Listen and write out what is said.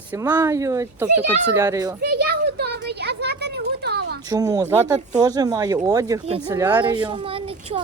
Всі мають, тобто канцелярію. Це я готовий, а Злата не готова. Чому? Злата теж має одяг, канцелярію. Що в мене.